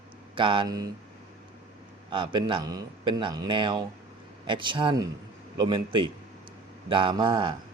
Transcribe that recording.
การ เป็นหนังแนว แอคชั่นโรแมนติกดราม่า